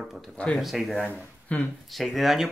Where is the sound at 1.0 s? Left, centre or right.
Left.